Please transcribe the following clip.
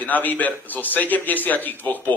Na výber zo 72 pohlavov.